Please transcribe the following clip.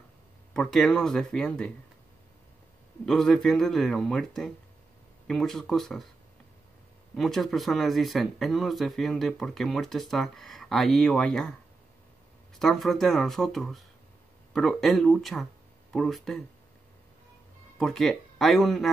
Porque Él nos defiende. Nos defiende de la muerte y muchas cosas. Muchas personas dicen: "Él nos defiende porque muerte está allí o allá. Está enfrente de nosotros". Pero Él lucha por usted. Porque hay una